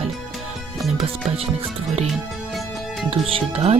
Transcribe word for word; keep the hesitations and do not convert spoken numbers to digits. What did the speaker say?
Від небезпечних створінь. Йдучи далі,